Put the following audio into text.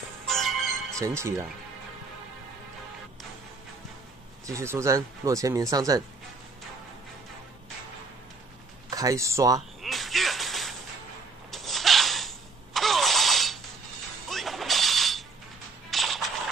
前期啦，继续出征，若签名上阵，开刷。